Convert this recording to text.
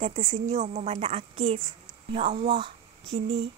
Dan tersenyum memandang Akif. Ya Allah, kini.